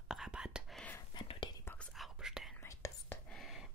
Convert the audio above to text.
Rabatt, wenn du dir die Box auch bestellen möchtest.